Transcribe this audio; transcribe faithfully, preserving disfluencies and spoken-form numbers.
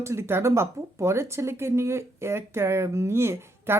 কেন বাপু, পরের ছেলেকে নিয়ে এক নিয়ে কেন?